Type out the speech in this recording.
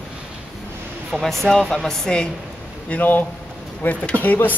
For myself, I must say, you know, with the cable.